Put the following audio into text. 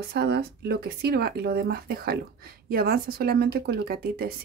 Pasadas, lo que sirva y lo demás déjalo. Y avanza solamente con lo que a ti te sirva.